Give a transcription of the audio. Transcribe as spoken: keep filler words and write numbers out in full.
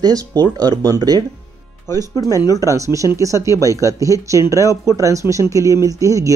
हैं Sport Urban Red। Five speed manual transmission के साथ ये बाइक आती है। चेन ड्राइव आपको ट्रांसमिशन के लिए मिलती है।